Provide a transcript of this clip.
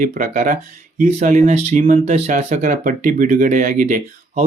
ಪ್ರಕಾರ ಈ ಸಾಲಿನ ಶ್ರೀಮಂತ ಶಾಸಕರ ಪಟ್ಟಿ ಬಿಡುಗಡೆಯಾಗಿದೆ.